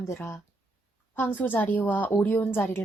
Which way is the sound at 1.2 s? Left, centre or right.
Left.